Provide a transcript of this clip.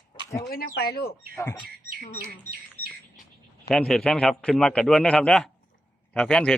เดี๋ยวอื่นยังไปลูก แฟนเพจแฟนครับขึ้นมากระด้วนนะครับนะ ถ้าแฟนเพจ